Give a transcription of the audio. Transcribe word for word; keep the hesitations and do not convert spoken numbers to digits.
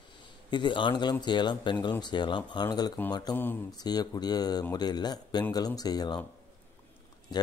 இது ஆண்களும் செய்யலாம், பெண்களும் செய்யலாம். ஆண்களுக்கு மட்டும் செய்யக்கூடிய முறையில் பெண்களும் செய்யலாம்.